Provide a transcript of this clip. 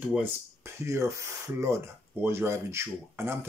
It was pure flood was driving through. And I'm